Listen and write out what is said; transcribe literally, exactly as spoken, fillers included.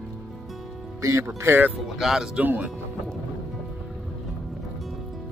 Being prepared for what God is doing.